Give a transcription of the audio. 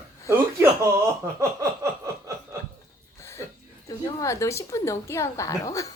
웃겨. 도겸아, 너 10분 넘게 한 거 알아?